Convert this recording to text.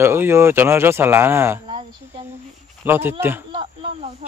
Ôi yo, cho nó rất xà lá nè. Lo thiệt tiệt.